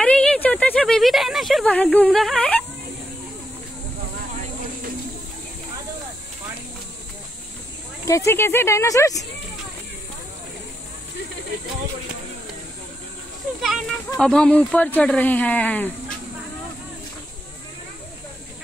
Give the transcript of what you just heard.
अरे ये छोटा सा बेबी डायनासोर बाहर घूम रहा है। कैसे कैसे डायनासोर्स। अब हम ऊपर चढ़ रहे हैं।